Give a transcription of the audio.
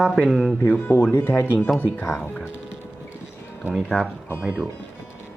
ถ้าเป็นผิวปูนที่แท้จริงต้องสีขาวครับ ตรงนี้ครับผมให้ดู